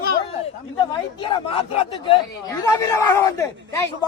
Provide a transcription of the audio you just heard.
இந்த வைத்தியரை மாத்திரத்துக்கு இரவிரவாக வந்து.